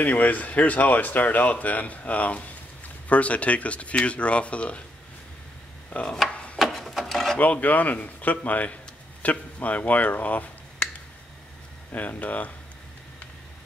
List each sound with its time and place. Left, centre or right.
0.0 s speech: left
5.9 s speech: left
6.3 s wood: left
6.6 s a sound: centre
7.3 s speech: left
11.9 s speech: left